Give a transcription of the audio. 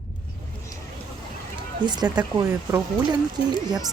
Після такої прогулянки я б